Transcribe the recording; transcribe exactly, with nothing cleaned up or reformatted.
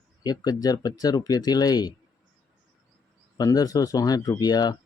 એક હજાર પચાસ રૂપિયાથી લઈ પંદરસો ચોસઠ રૂપિયા.